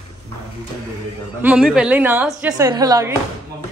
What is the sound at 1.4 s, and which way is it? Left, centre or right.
A woman's voice, centre.